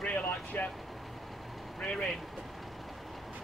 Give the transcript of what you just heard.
Rear like Shep. Rear in.